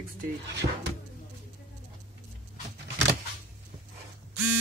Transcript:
60.